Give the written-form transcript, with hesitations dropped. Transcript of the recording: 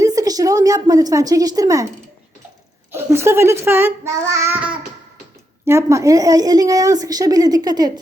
Elin sıkışır oğlum, yapma lütfen. Çekiştirme. Mustafa lütfen. Baba. Yapma. Elin ayağın sıkışabilir, dikkat et.